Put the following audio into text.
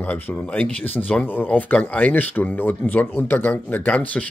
Halbe Stunde. Und eigentlich ist ein Sonnenaufgang eine Stunde und ein Sonnenuntergang eine ganze